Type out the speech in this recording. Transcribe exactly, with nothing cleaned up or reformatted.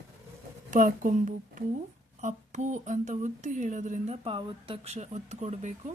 ಪ ಕೊಂಬು ಪು, ಅಪ್ಪು ಅಂತ ಒತ್ತಿ ಹೇಳೋದ್ರಿಂದ ಪಾ ಒತ್ತಕ್ಷ ಒತ್ತು ಕೊಡಬೇಕು.